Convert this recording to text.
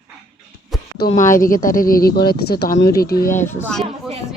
তো মা এদিকে তারে রেডি করাইতেছে, তো আমিও রেডি হয়ে আইসছি।